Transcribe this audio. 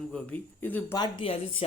கோபி. இது பாட்டி அதிர்ச்சி.